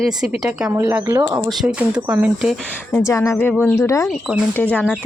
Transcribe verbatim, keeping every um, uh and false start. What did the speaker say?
রেসিপিটা কেমন লাগলো অবশ্যই কিন্তু কমেন্টে জানাবে বন্ধুরা, কমেন্টে জানাতে।